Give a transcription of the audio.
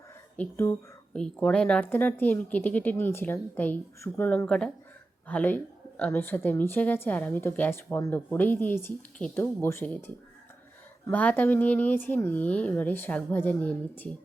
একটু ওই কড়াই নাড়তে নাড়তে আমি কেটে কেটে নিয়েছিলাম, তাই শুকনো লঙ্কাটা ভালোই আমের সাথে মিশে গেছে। আর আমি তো গ্যাস বন্ধ করেই দিয়েছি, খেতেও বসে গেছি। ভাত আমি নিয়ে নিয়েছি, নিয়ে এবারে শাক ভাজা নিয়ে নিচ্ছি।